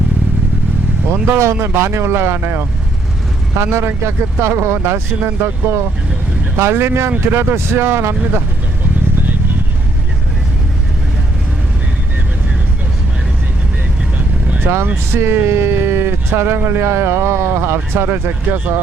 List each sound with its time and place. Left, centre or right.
1.1 s speech: right
14.6 s speech: right
15.1 s speech: right